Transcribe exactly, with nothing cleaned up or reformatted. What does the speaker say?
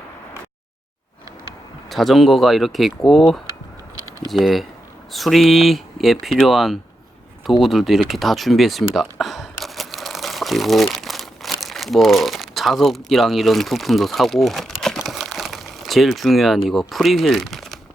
자전거가 이렇게 있고 이제 수리에 필요한 도구들도 이렇게 다 준비했습니다. 그리고 뭐 자석이랑 이런 부품도 사고, 제일 중요한 이거 freewheel.